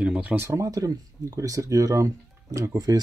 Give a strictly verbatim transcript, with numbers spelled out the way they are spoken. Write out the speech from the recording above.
Transformatorių, kuris irgi yra EcoFace.